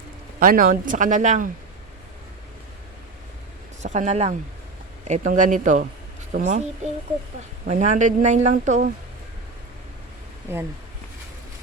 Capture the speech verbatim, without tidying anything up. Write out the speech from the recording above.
Ano, saka na lang. Saka na lang. Etong ganito. Gusto mo? Isipin ko pa. one hundred nine lang to, oh. Ayan.